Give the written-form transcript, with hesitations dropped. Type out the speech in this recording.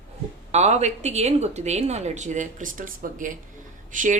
ಆ ವ್ಯಕ್ತಿಗೆ ಏನು ಗೊತ್ತಿದೆ, ಏನು ನಾಲೆಡ್ಜ್ ಇದೆ ಕ್ರಿಸ್ಟಲ್ಸ್ ಬಗ್ಗೆ, ಶೇಡ್.